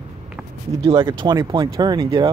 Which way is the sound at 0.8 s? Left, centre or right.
Right.